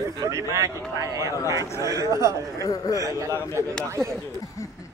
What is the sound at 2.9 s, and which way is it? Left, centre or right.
Speech, right.